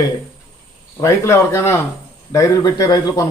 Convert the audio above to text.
రైతులు ఎవరికైనా డైరీలు పెట్టే రైతులు.